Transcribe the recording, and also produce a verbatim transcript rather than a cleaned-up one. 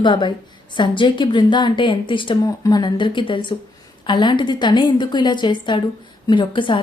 బాబాయ్, సంజయ్కి బృందా అంటే ఎంత ఇష్టమో మనందరికీ తెలుసు. అలాంటిది తనే ఎందుకు ఇలా చేస్తాడు? మీరు ఒక్కసారి.